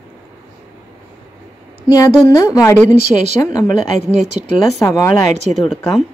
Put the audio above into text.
ഇനി അതൊന്ന് വാടിയതിന് ശേഷം നമ്മൾ അരിഞ്ഞു വെച്ചിട്ടുള്ള സവാള ആഡ് ചെയ്ത് കൊടുക്കാം.